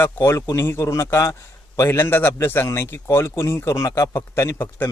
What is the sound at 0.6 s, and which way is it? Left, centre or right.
A man's voice, left.